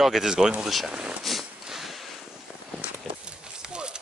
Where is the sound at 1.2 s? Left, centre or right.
Centre.